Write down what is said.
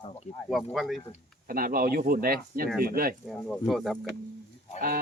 ความกันเลย ขนาดเราอยู่พุ่นได้ยังถือเลย แม่นบอกโทรศัพท์กัน